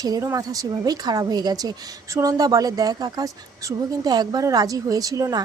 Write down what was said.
ছেলেরও মাথা সেভাবেই খারাপ হয়ে গেছে। সুনন্দা বলে, দেখ আকাশ, শুভ কিন্তু একবারও রাজি হয়েছিল না।